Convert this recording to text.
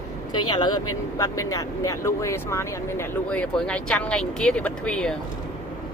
ឃើញឥឡូវអត់មានបាត់មានអ្នកលក់អីស្មាននេះអត់មានអ្នកលក់អីព្រោះថ្ងៃច័ន្ទថ្ងៃអង្គារគេបិទទ្វារ។